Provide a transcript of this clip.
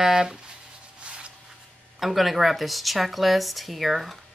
I'm going to grab this checklist here.